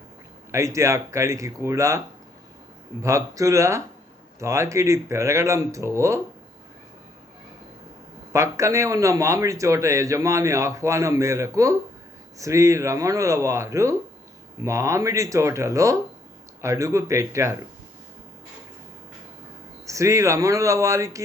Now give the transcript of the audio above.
అయితే అక్కడికి కూడా భక్తుల తాకిడి పెరగడంతో పక్కనే ఉన్న మామిడి తోట యజమాని ఆహ్వానం మేరకు శ్రీ రమణుల వారు మామిడి తోటలో అడుగు పెట్టారు. శ్రీ రమణుల వారికి.